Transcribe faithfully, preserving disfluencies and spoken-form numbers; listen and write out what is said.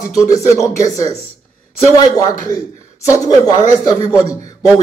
To they say no get sense. Say why you go agree? Something wey go arrest everybody. But we.